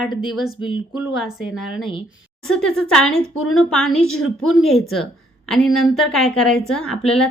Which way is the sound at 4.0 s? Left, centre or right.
Left.